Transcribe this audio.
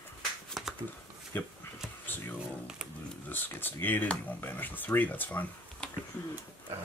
Yep. So this gets negated. You won't banish the 3. That's fine.